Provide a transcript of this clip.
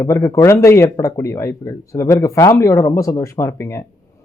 சில பேருக்கு குழந்தை ஏற்படக்கூடிய வாய்ப்புகள், சில பேருக்கு ஃபேமிலியோட ரொம்ப சந்தோஷமாக இருப்பீங்க.